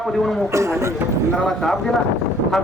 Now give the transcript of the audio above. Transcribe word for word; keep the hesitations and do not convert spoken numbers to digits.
देऊन मोकळे झाले. इंद्राला शाप दिला. हा.